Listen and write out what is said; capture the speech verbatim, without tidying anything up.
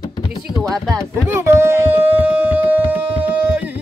Vishiga wa bas. Nguba.